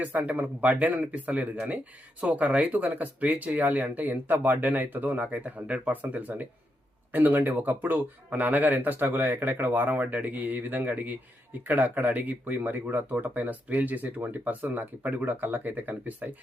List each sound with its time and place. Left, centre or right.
0.0 s speech: right